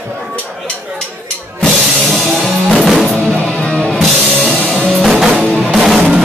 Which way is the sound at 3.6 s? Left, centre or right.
Centre.